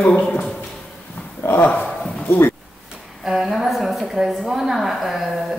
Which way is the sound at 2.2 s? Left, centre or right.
Left.